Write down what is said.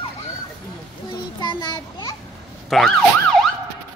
Ulica najpierw? Tak.